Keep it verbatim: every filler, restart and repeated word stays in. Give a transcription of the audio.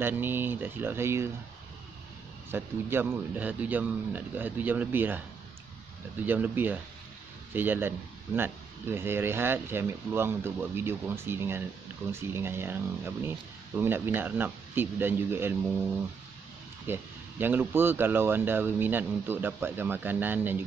Ni tak silap saya satu jam kot, dah satu jam, nak dekat satu jam lebih lah. Satu jam lebih lah saya jalan, penat. Tu saya rehat, saya ambil peluang untuk buat video kongsi dengan kongsi dengan yang apa ni, peminat-peminat arnab, tips dan juga ilmu. Okey, jangan lupa kalau anda berminat untuk dapatkan makanan dan juga